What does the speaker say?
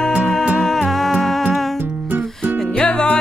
En je.